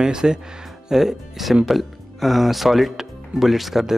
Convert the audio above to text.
मैं इसे simple solid bullets कर देता।